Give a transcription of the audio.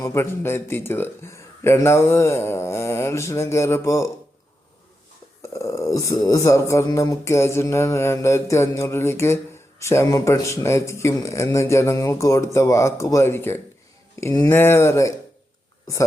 Pension എത്തിച്ചത്. രണ്ടാമത് ഇലക്ഷനിൽ കയറിയപ്പോൾ സർക്കാരിന്റെ മുഖ്യ അജണ്ട 2500-ലേക്ക് ക്ഷേമ പെൻഷൻ എത്തിക്കും എന്ന് ജനങ്ങൾക്ക് കൊടുത്ത വാക്ക് പാലിക്കാൻ ഇന്നേ വരെ.